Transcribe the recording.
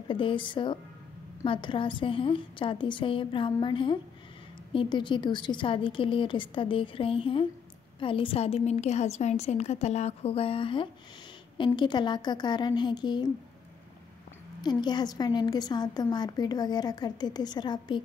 प्रदेश मथुरा से हैं, जाति से ये ब्राह्मण हैं। नीतू जी दूसरी शादी के लिए रिश्ता देख रही हैं। पहली शादी में इनके हस्बैंड से इनका तलाक हो गया है। इनके तलाक का कारण है कि इनके हस्बैंड इनके साथ मारपीट वगैरह करते थे, शराब पी।